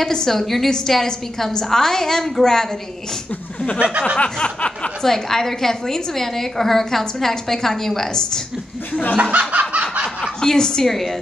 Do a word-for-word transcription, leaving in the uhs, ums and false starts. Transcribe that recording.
Episode, your new status becomes I am gravity. It's like either Kathleen's manic or her account's been hacked by Kanye West. He, he is serious.